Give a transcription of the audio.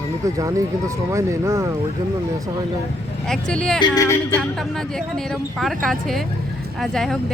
আমি তো জানি, কিন্তু সময় নেই না, ওই জন্য নেশা হয় না। অ্যাকচুয়ালি আমি জানতাম না যে এখানে এরকম পার্ক আছে। যাই হোক।